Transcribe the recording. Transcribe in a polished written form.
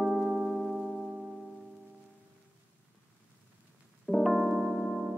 (no speech)